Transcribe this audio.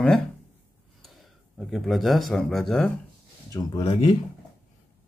Ya. Okey pelajar, selamat belajar. Jumpa lagi.